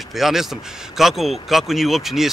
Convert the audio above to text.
Pa ja ne znam kako njih uopće nije.